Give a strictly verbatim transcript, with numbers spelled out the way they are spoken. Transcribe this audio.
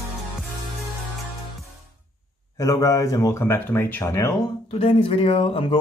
Hello guys and welcome back to my channel. Today in this video I'm going